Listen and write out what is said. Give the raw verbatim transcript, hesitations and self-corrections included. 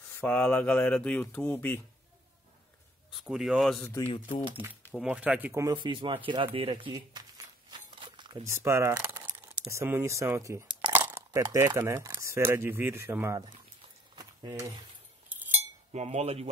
Fala galera do YouTube, os curiosos do YouTube. Vou mostrar aqui como eu fiz uma tiradeira aqui para disparar essa munição aqui. Peteca, né? Esfera de vidro chamada. É uma mola de